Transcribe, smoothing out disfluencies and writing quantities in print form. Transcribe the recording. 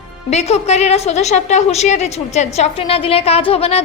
বিক্ষোভকারীরা সোজাসাপটা হুঁশিয়ারি ছুটছেন, চাকরি না দিলে কাজ হবে না।